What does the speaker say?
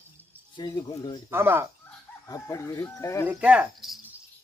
செய்து கொண்டு வருகிறார். ஆமா. அப்படி இருக்க.